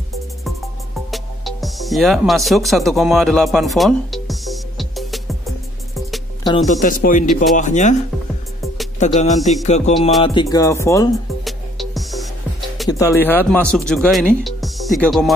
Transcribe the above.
Ya, masuk 1,8 volt. Dan untuk test point di bawahnya, tegangan 3,3 volt. Kita lihat masuk juga ini 3,8.